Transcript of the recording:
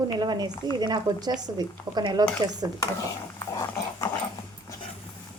నిలవనేసి ఇది నాకు వచ్చేస్తుంది, ఒక నెల వచ్చేస్తుంది.